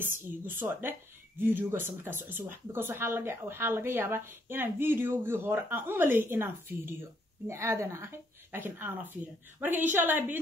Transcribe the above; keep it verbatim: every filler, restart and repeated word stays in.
Iigu soo dheh videogaas markaas cusub, because waxaa laga waxaa laga yaabaa inaan videogii hore aan u maleeyay inaan fiiriyo, bini aadana ahay, laakiin aana fiirin. Marka insha Allah.